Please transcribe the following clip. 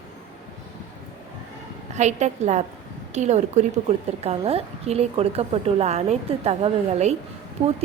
Hitech lab கீழே ஒரு குறிப்பு கொடுத்துருக்காங்க. கீழே கொடுக்கப்பட்டுள்ள அனைத்து தகவல்களை பூர்த்தி.